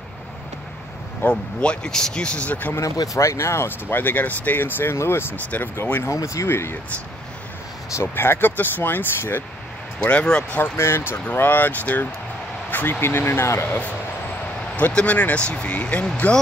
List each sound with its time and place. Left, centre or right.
1.2 s speech: left
1.6 s speech: centre
2.8 s speech: left
3.9 s speech: left
6.0 s speech: left
7.9 s speech: left
10.0 s speech: centre
10.6 s speech: left
11.2 s speech: left
13.0 s speech: left
14.9 s speech: left